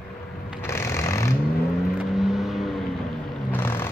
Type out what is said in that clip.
(no speech)